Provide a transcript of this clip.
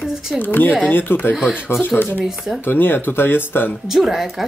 Z księgą. Nie, to nie tutaj, chodź, chodź, chodź. Co to jest za miejsce? To nie, tutaj jest ten. Dziura jakaś.